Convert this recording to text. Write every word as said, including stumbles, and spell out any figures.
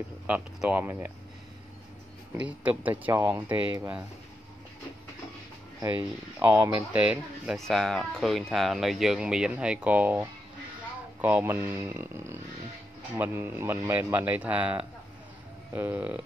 អត់ខ្ទាំឯនេះនេះទើបតែចងទេបាទហើយអមែនទែនដោយសារឃើញថានៅយើងមានហើយក៏ក៏មិនមិនមិនមែនបានន័យថាអឺ។